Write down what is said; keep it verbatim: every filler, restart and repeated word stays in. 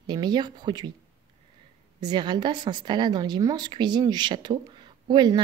Les meilleurs produits. Zéralda s'installa dans l'immense cuisine du château où elle.